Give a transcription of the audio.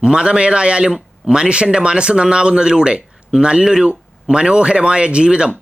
മതമേതായാലും മനുഷ്യൻ്റെ മനസ്സ് നന്നാവുന്നതിലൂടെ നല്ലൊരു മനോഹരമായ ജീവിതം.